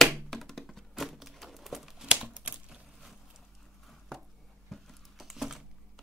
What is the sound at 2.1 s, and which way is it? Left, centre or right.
Typewriter, centre.